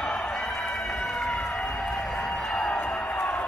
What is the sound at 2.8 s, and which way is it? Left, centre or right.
Music, left.